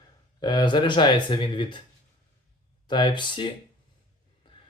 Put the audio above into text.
Заряджається він від Type-C.